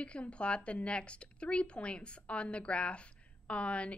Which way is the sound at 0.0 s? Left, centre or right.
Left.